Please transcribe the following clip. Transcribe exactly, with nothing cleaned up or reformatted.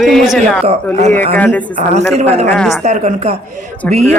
యొక్క తొలి ఏకాదశి ఆశీర్వాదం అందిస్తారు కనుక బియ్యం.